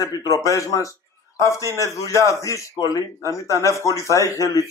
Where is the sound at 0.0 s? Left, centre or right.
Left.